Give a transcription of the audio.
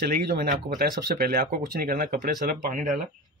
चलेगी जो मैंने आपको बताया। सबसे पहले आपको कुछ नहीं करना, कपड़े सरफ पानी डाला,